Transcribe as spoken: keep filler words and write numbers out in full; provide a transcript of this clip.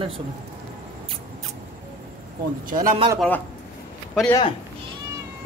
சொல்லு. வந்துச்சா? நான் மேலே போடவா? வரியா?